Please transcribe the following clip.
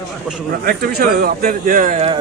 আরেকটা বিষয় হলো, আপনার যে